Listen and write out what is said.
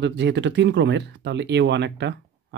যেহেতু এটা তিন ক্রমের, তাহলে a1 একটা।